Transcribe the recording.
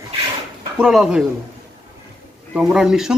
পুরো লাল হয়ে গেল। তো আমরা নিঃসন্দেহে।